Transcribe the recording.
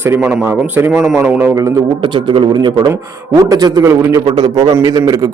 செரிமானமாகும். செரிமானமான உணவுகளிலிருந்து ஊட்டச்சத்துக்கள் உறிஞ்சப்படும். ஊட்டச்சத்துக்கள் உறிஞ்சப்பட்டது போக மீதம் இருக்க.